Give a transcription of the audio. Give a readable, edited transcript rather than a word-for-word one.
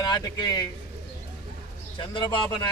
నాటికి చంద్రబాబు.